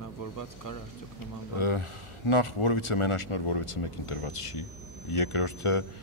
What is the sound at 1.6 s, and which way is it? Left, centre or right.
Speech, left.